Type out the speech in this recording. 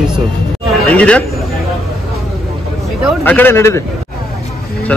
ಹೆಂಗಿದೆ? ಆ ಕಡೆ ನಡೀರಿ.